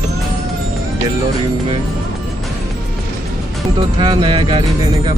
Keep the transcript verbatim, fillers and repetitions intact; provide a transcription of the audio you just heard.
Yellow rim में तो था नया गाड़ी लेने का।